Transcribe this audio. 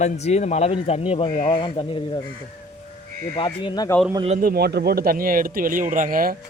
இந்த மழை பெஞ்சு தண்ணியை பாருங்க, எவ்வளோ தண்ணி கட்டிக்கிறாங்கன்ட்டு. இது பார்த்தீங்கன்னா கவர்மெண்ட்லேருந்து மோட்ரு போட்டு தண்ணியை எடுத்து வெளியே விட்றாங்க.